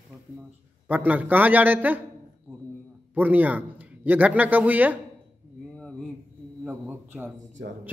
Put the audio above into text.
पटना। पटना। कहाँ जा रहे थे? पूर्णिया। पूर्णिया। ये घटना कब हुई है? ये अभी लगभग 4 बजे।